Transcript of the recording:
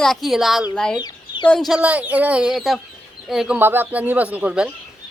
রাখি লাল লাইট। তো ইনশাল্লাহ এটা এরকমভাবে আপনার নির্বাচন করবেন।